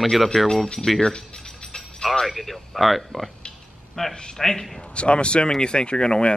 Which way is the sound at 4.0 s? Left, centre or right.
Centre.